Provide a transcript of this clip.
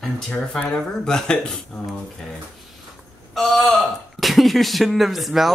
I'm terrified of her, but okay. You shouldn't have smelled.